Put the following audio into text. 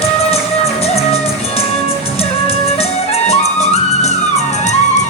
(no speech)